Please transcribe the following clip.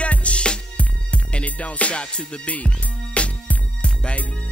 And it don't stop to the beat, baby.